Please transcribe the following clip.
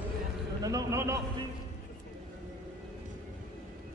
No, no, no, no.